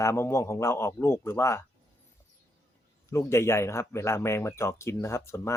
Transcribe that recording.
มะม่วงของเราออกลูกหรือว่า ลูกใหญ่ๆนะครับ เวลาแมงมาเจาะกินนะครับ ส่วนมาก